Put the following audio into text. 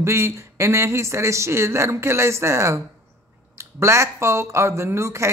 B. And then he said, shit, let them kill themselves. Black folk are the new